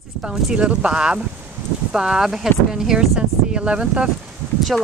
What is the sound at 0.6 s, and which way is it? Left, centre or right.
Speech, centre.